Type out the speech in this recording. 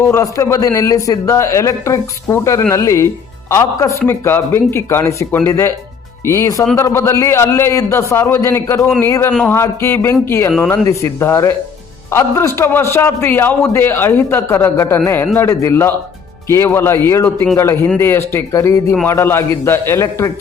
ರಸ್ತೆ ಬದಿ ನಿಲ್ಲಿಸಿದ್ದ ಎಲೆಕ್ಟ್ರಿಕ್ ಸ್ಕೂಟರಿನಲ್ಲಿ ಆಕಸ್ಮಿಕ ಬೆಂಕಿ ಕಾಣಿಸಿಕೊಂಡಿದೆ. ಈ ಸಂದರ್ಭದಲ್ಲಿ ಅಲ್ಲೇ ಇದ್ದ ಸಾರ್ವಜನಿಕರು ನೀರನ್ನು ಹಾಕಿ ಬೆಂಕಿಯನ್ನು ನಂದಿಸಿದ್ದಾರೆ. ಅದೃಷ್ಟವಶಾತ್ ಯಾವುದೇ ಅಹಿತಕರ ಘಟನೆ ನಡೆದಿಲ್ಲ. ಕೇವಲ 7 ತಿಂಗಳ ಹಿಂದೆಯಷ್ಟೇ ಖರೀದಿ ಮಾಡಲಾಗಿದ್ದ ಎಲೆಕ್ಟ್ರಿಕ್.